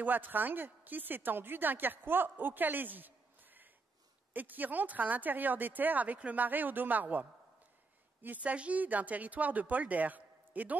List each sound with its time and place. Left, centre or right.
0.0 s a woman's voice: right
8.4 s speech: right